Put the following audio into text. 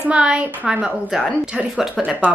My primer all done. Totally forgot to put lip balm.